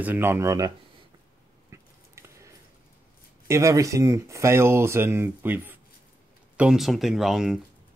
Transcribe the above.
Is a non-runner. If everything fails and we've done something wrong,